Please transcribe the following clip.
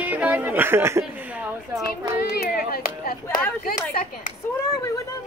You guys are something, you know, so Team Blue, you're a good second. So what are we? What number?